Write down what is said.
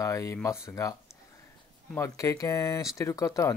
いますが、経験してる方は。